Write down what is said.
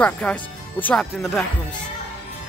Crap, guys. We're trapped in the Backrooms.